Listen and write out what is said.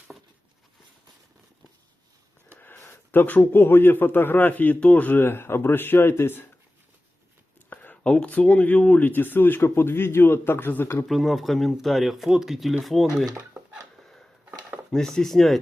Так що у кого є фотографії, тоже обращайтесь. Аукцион Виолити, ссылочка под видео также закреплена в комментариях. Фотки, телефоны. Не стесняйтесь.